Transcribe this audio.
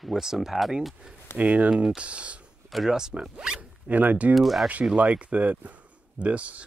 with some padding and adjustment. And I do actually like that this